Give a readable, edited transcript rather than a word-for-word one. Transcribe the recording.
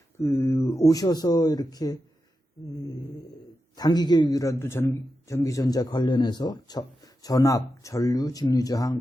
오셔서 이렇게 단기 교육이라도 전기전자 관련해서 전압, 전류, 직류저항,